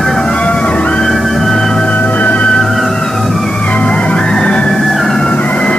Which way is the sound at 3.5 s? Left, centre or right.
Left.